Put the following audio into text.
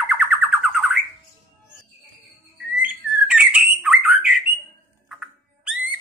(no speech)